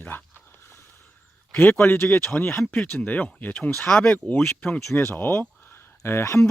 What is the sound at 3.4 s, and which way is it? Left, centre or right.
Speech, left.